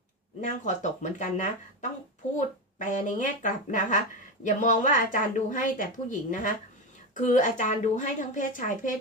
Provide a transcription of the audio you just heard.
นั่งคอตกเหมือนกันนะต้องพูดแปลในแง่กลับนะคะอย่ามองว่าอาจารย์ดูให้แต่ผู้หญิงนะคะ คืออาจารย์ดูให้ทั้งเพศชายเพศ